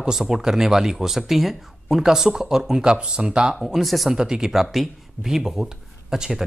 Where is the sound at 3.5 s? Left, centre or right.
Centre.